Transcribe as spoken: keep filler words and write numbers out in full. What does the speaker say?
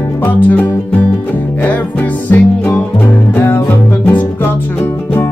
Bottom. Every single elephant's got 'em.